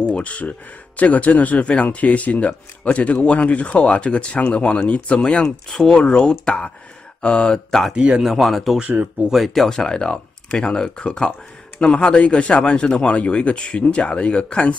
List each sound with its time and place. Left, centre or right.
0.0 s speech: left
7.9 s speech: right
8.2 s speech: centre
9.8 s speech: centre